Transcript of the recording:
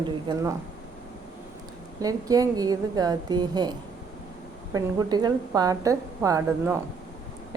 ഇരിക്കുന്നു. ലഡ്കിയാ ഗീത് ഗാത്തി ഹെ. പെൺകുട്ടികൾ പാട്ട് പാടുന്നു.